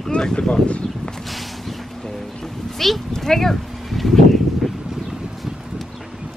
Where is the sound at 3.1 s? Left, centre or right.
Centre.